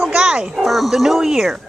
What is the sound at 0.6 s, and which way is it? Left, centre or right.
Speech, centre.